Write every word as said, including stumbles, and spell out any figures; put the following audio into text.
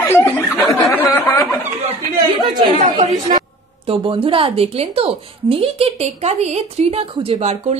চিন্তা করিস না। তো বন্ধুরা, দেখলেন তো, নীলকে টেক্কা দিয়ে ত্রিনা খুঁজে বার করলেন।